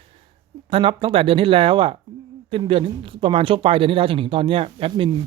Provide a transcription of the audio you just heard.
ถ้านับตั้งแต่เดือนที่แล้วอ่ะสิ้นเดือนประมาณช่วงปลายเดือนที่แล้วถึงตอนเนี้ยแอดมิน